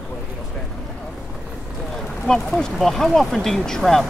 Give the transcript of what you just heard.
Well, first of all, how often do you travel?